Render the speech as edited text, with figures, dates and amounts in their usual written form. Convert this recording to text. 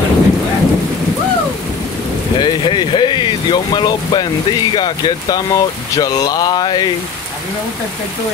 Hey, hey, hey, Dios me los bendiga. Aquí estamos, July. A mí me gusta el texto.